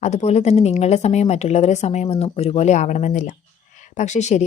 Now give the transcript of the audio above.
അതുപോലെ തന്നെ നിങ്ങളുടെ സമയം മറ്റുള്ളവരുടെ സമയമൊന്നും ഒരുപോലെ ആവണമെന്നില്ല. പക്ഷേ.